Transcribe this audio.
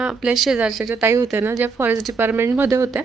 आपल्या शेजारच्या ज्या ताई होत्या ना, ज्या फॉरेस्ट डिपार्टमेंटमध्ये होत्या.